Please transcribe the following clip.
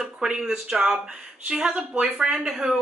Quitting this job. She has a boyfriend who